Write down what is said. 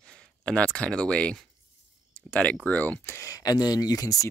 And that's kind of the way that it grew. And then you can see